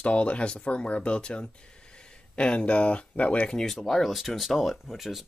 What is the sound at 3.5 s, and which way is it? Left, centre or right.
Speech, centre.